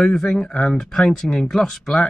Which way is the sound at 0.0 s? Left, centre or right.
Centre.